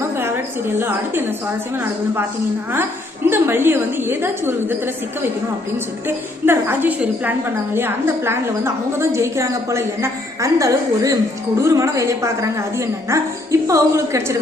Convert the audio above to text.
Favourite சீரியல்ல அடுத்து என்ன சுவாரஸ்யமா நடக்குதுன்னு பாத்தீங்கன்னா, இந்த மல்லியை வந்து ஏதாச்சும் ஒரு விதத்துல சிக்க வைக்கணும் அப்படின்னு சொல்லிட்டு இந்த ராஜேஸ்வரி பிளான் பண்ணாங்க இல்லையா, அந்த பிளான்ல வந்து அவங்க தான் ஜெயிக்கிறாங்க போல. ஏன்னா அந்த அளவுக்கு ஒரு கொடூரமான வேலையை பாக்குறாங்க. அது என்னன்னா, இப்போ அவங்களுக்கு கிடைச்சிருக்க.